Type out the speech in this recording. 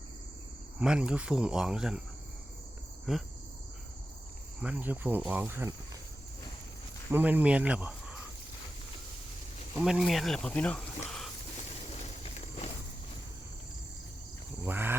มันก็ฟงออกซั่น ฮะ มันก็ฟงออกซั่น มันแม่นเมียนแล้วบ่ มันแม่นเมียนแล้วบ่พี่น้อง ว้า